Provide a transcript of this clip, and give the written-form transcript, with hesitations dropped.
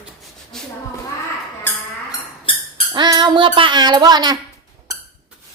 เอาเสือห้องว่าจ้า อ้าว เมือปะอาแล้วบ่นะ